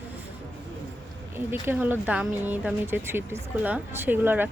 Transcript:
এদিকে হলো দামি দামি যে থ্রি পিসগুলো সেগুলো রাখা।